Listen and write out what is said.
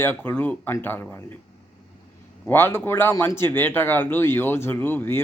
నాయకులు అంటారు వాళ్ళని. వాళ్ళు కూడా మంచి వేటగాళ్ళు, యోధులు, వీర.